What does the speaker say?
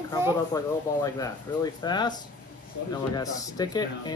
Crumple it up like a little ball like that, really fast. And we're gonna stick it